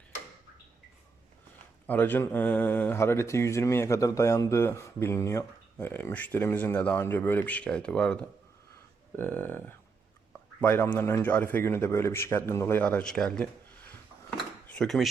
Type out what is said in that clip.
Aracın harareti 120'ye kadar dayandığı biliniyor. Müşterimizin de daha önce böyle bir şikayeti vardı. Bayramdan önce Arife günü de böyle bir şikayetten dolayı araç geldi. Söküm